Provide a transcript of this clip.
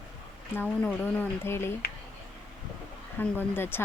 ನಾವು ನೋಡೋಣ ಅಂಥೇಳಿ ಹಂಗೊಂದು.